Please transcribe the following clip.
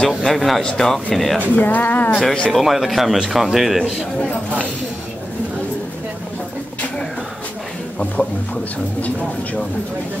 Even though it's dark in here. Yeah. Seriously, all my other cameras can't do this. I'm going to put this on the internet for John.